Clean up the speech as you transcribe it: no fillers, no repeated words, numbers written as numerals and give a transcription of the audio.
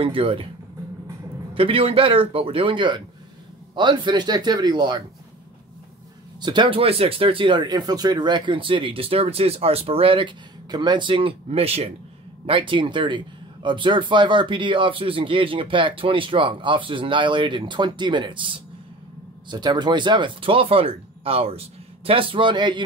Good. Could be doing better, but we're doing good. Unfinished activity log. September 26, 1300, infiltrated Raccoon City. Disturbances are sporadic. Commencing mission. 1930. Observed 5 RPD officers engaging a pack 20 strong. Officers annihilated in 20 minutes. September 27th, 1200 hours. Test run at